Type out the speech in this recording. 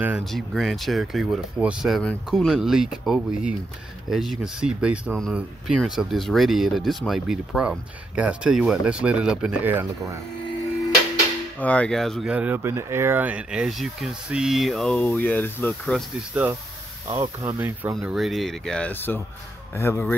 Jeep Grand Cherokee with a 4.7 coolant leak overheating. As you can see, based on the appearance of this radiator, this might be the problem. Guys, tell you what, let's let it up in the air and look around. All right, guys, we got it up in the air, and as you can see, oh yeah, this little crusty stuff all coming from the radiator, guys. So I have a